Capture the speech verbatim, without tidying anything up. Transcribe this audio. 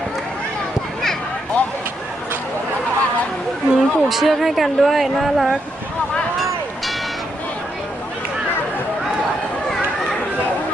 อืมผูกเชือกให้กันด้วย น่ารัก